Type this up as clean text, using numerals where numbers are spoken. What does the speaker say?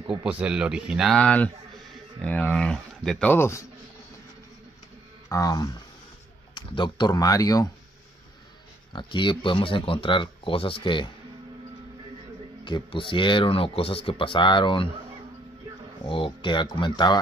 Pues el original, de todos. Doctor Mario. Aquí podemos encontrar cosas que pusieron o cosas que pasaron o que comentaba.